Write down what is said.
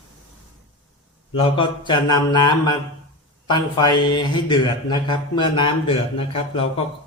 เราก็จะนำน้ำมา ตั้งไฟให้เดือดนะครับ เมื่อน้ำเดือดนะครับ เราก็